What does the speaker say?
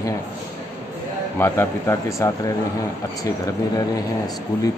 हैं, माता पिता के साथ रह रहे हैं, अच्छे घर में रह रहे हैं, स्कूली।